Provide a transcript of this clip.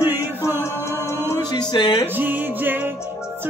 3, 4. She said. GJ.